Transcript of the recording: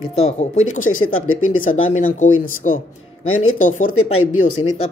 Ito, pwede ko sa i-set up, depende sa dami ng coins ko. Ngayon ito, 45 views, sinet up.